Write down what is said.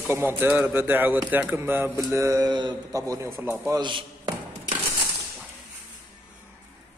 Commentaire، بالدعوات تاعكم، بتابونيو في la page.